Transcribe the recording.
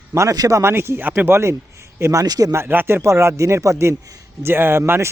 মানব সেবা মানে কি আপনি বলেন? এই মানুষকে রাতের পর রাত, দিনের পর দিন যে মানুষ।